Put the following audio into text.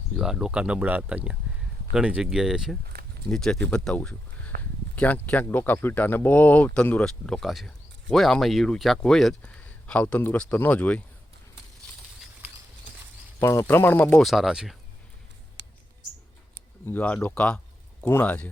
જો આ ડોકા નબળા હતા, અહીંયા ઘણી જગ્યાએ છે, નીચેથી બતાવું છું. ક્યાંક ક્યાંક ડોકા ફૂટ્યા અને બહુ તંદુરસ્ત ડોકા છે. હોય આમાં ઈળું ક્યાંક હોય જ, હાવ તંદુરસ્ત તો ન જ હોય, પણ પ્રમાણમાં બહુ સારા છે. જો આ ડોકા કૂણા છે.